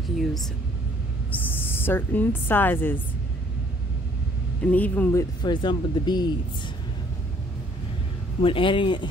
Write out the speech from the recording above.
Use certain sizes, and even with, for example, the beads, when adding it.